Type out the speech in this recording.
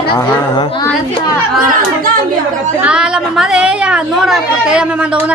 Ajá. A la mamá de ella, a Nora, porque ella me mandó una.